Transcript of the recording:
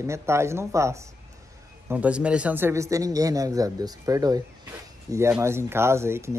Metade não faz. Não tô desmerecendo o serviço de ninguém, né, gurizada? Deus que perdoe. E é nós em casa aí, que nem.